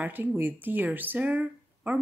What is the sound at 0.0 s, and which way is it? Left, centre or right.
Speech, right.